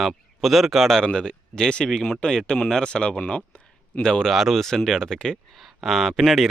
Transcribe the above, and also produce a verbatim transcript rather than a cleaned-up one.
புதர் காடாக இருந்தது. ஜேசிபிக்கு மட்டும் எட்டு மணி நேரம் செலவு பண்ணோம் இந்த ஒரு அறுபது சென்ட் இடத்துக்கு. பின்னாடி.